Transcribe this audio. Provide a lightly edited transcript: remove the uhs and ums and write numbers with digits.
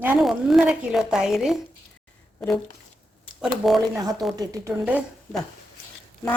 ഞാൻ 1.5 കിലോ തൈര് ഒരു ബോളിനകത്തോട്ട് ഇട്ടിട്ടുണ്ട്. ഇതാ.